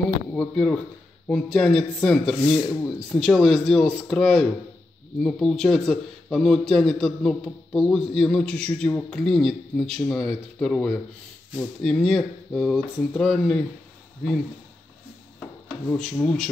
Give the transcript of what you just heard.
Ну, во-первых, он тянет центр. Не, сначала я сделал с краю, но получается, оно тянет одно полозье, и оно чуть-чуть его клинит, начинает второе. Вот. И мне центральный винт, в общем, лучше.